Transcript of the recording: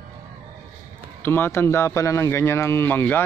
Tumatanda pala ng ganyan ng mangga.